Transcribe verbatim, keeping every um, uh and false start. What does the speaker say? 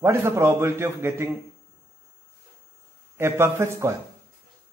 What is the probability of getting a perfect square?